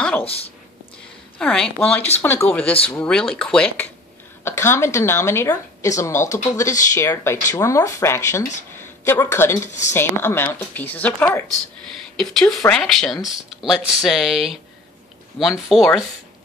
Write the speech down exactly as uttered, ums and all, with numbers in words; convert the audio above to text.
Models. All right, well, I just want to go over this really quick. A common denominator is a multiple that is shared by two or more fractions that were cut into the same amount of pieces or parts. If two fractions, let's say one fourth.